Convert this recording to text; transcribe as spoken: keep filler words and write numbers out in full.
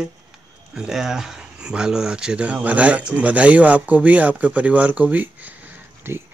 ভালো লাগছে। बधाई बधाई हो आपको भी, आपके परिवार को भी। ठीक।